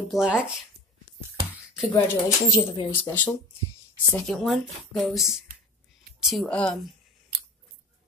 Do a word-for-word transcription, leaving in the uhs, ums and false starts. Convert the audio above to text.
Black. Congratulations, you're the very special. Second one goes to um.